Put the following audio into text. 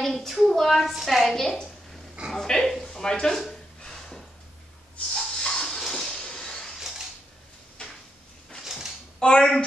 Towards Birgit. Okay, my turn. I'm